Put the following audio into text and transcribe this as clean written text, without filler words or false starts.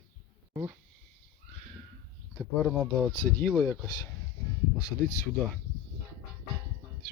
Тепер треба це діло якось посадити сюди.